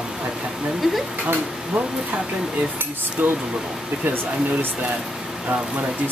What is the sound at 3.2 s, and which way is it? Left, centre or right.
Speech, right.